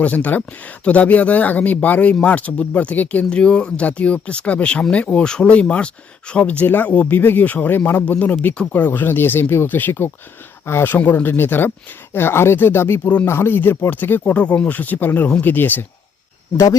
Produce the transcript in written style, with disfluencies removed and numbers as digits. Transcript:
করেছেন তারা। তো দাবি আদায়ে আগামী 12ই মার্চ বুধবার থেকে কেন্দ্রীয় জাতীয় প্রেস ক্লাবের সামনে ও 16ই মার্চ সব জেলা ও বিভাগীয় শহরে মানববন্ধন ও বিক্ষোভ করার ঘোষণা দিয়েছে এমপিভুক্ত শিক্ষক সংগঠনটির নেতারা। আর এতে দাবি পূরণ না হলে ঈদের পর থেকে কঠোর কর্মসূচি পালনের হুমকি দিয়েছে। দাবি।